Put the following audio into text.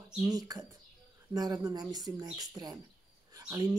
Nikad. Naravno, ne mislim na ekstreme. Ali